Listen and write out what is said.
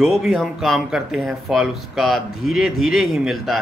जो भी हम काम करते हैं फल उसका धीरे धीरे ही मिलता।